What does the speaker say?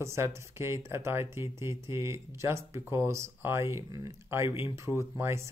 Certificate at ITTT just because I improved